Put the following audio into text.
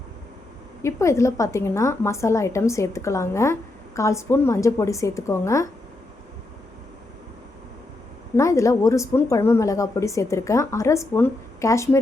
இப்போ இதில் பார்த்திங்கன்னா மசாலா ஐட்டம் சேர்த்துக்கலாங்க. 1/4 ஸ்பூன் மஞ்சள் பொடி சேர்த்துக்கோங்க. நான் இதில் 1 ஸ்பூன் குழம்பு மிளகாய் பொடி சேர்த்துருக்கேன். 1/2 ஸ்பூன் காஷ்மீர்.